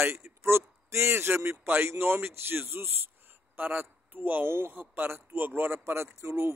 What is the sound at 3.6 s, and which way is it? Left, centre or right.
A man's voice, right.